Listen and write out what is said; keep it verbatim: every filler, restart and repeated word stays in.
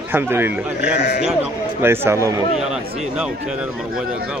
الحمد لله. قضية مزيانه. الله يسهل الأمور. قضية راه زينة وكاين المروة دابا.